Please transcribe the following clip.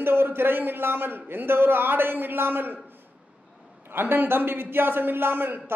எந்த ஒரு திரையும் இல்லாமல், எந்த ஒரு ஆடையும் இல்லாமல், அண்ணன் தம்பி வித்தியாசம் இல்லாமல்.